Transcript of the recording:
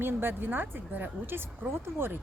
Вітамін В12 бере участь в кровотворенні.